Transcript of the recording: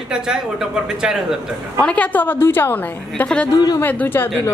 এটা চাই ওটা পড়বে 4000 টাকা। অনেকে এত আবার দুইটাও নেয়, দেখা যায় দুই রুমে দুইটা দিল।